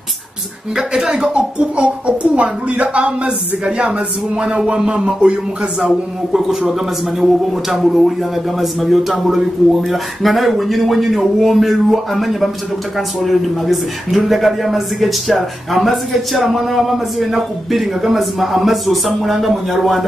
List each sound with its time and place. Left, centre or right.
0.7 s speech: centre
1.2 s speech: right
6.6 s speech: centre